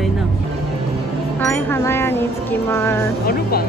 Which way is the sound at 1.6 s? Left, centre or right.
Centre.